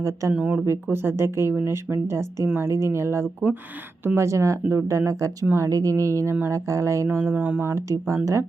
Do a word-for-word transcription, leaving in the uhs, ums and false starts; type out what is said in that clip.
ನೋಡಬೇಕು. ಸದ್ಯಕ್ಕೆ ಇನ್ವೆಸ್ಟ್ಮೆಂಟ್ ಜಾಸ್ತಿ ಮಾಡಿದ್ದೀನಿ, ಎಲ್ಲದಕ್ಕೂ ತುಂಬ ಜನ ದುಡ್ಡನ್ನು ಖರ್ಚು ಮಾಡಿದ್ದೀನಿ. ಏನೂ ಮಾಡೋಕ್ಕಾಗಲ್ಲ, ಏನೋ ಒಂದು ನಾವು ಮಾಡ್ತೀವಪ್ಪ ಅಂದ್ರೆ.